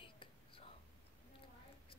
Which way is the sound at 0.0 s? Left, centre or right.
Left.